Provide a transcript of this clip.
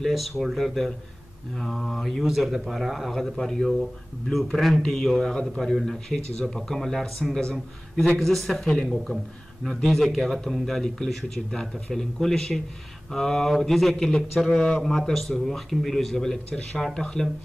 Placeholder د user د پاره، هغه د پاره یو blueprint، یو هغه د پاره یو نقشې چې زه په کومه لار څنګه ځم، دې ځای کې زه څه filling وکم. نو دې ځای کې هغه ته مونږ دا لیکلی شو چې دا ته filling کولی شي. او دې ځای کې lecture ما تاسو ته مخکې ویلو چې زه به lecture short اخلم.